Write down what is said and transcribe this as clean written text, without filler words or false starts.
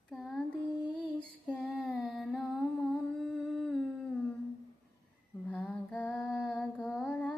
কাঁদিস কেন মন ভাঙা গড়া।